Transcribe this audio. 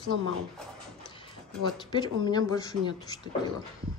Сломал. Вот, теперь у меня больше нету штатива.